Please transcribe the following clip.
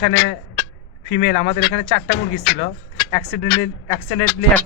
এখানে ফিমেল, আমাদের এখানে 4টা মুরগি ছিল, অ্যাক্সিডেন্টলি।